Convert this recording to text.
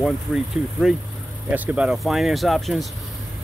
1323. Ask about our finance options.